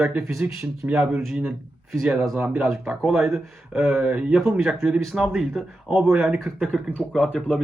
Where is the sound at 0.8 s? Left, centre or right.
Right.